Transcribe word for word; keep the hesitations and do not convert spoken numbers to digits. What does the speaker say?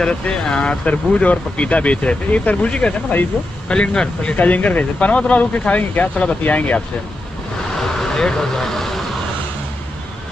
तरह से तरबूज और पपीता बेच रहे थे। ये तरबूज ही कहते हैं ना भाई इसको? कलिंगर। कलिंगर कहते हैं। पनवा थोड़ा रुक के खाएंगे क्या, थोड़ा बतियाएंगे आपसे, लेट हो जाएगा।